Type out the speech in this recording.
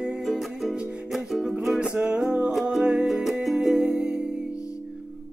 Ich begrüße euch.